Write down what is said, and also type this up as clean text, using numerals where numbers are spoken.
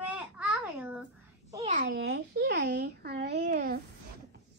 Are you? Here, how are you?